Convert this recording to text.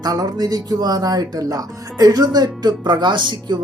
തളർന്നിരിക്കുവാനായിട്ടല്ല, എഴുന്നേറ്റ് പ്രകാശിക്കുവാൻ.